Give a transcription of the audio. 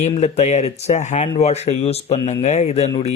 நீம்ல தயாரித்த hand வாஷை use பண்ணுங்க. இதனுடைய